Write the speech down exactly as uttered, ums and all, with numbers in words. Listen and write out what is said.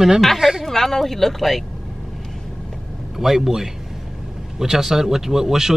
I heard of him. I don't know what he looked like. White boy. What y'all said? What what what show?